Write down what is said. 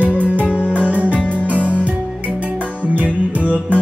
Những ước.